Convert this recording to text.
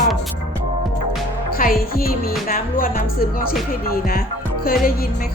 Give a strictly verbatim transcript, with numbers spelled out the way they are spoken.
ใครที่มีน้ำรั่วน้ำซึมก็เช็คให้ดีนะ เคยได้ยินไหม